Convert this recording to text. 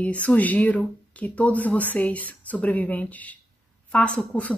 E sugiro que todos vocês, sobreviventes, façam o curso.